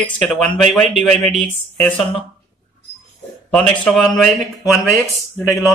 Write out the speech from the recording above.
X କେତେ? 1 by y dy by dx, yes or no? Ln x ର 1 by x, ଯୋଉଟା କି ln।